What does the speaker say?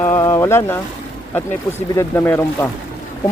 Wala na at may posibilidad na meron pa.